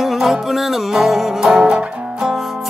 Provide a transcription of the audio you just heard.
Open in the morning.